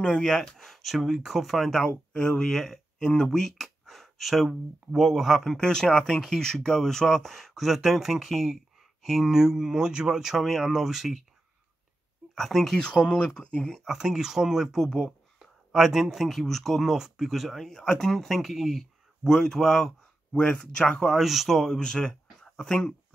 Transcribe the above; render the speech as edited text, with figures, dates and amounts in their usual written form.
Know yet, so we could find out earlier in the week. So what will happen? Personally, I think he should go as well, because I don't think he knew much about Chommy, and obviously I think he's from Liverpool. I think he's from Liverpool, but I didn't think he was good enough because I didn't think he worked well with Jack. I just thought it was I think.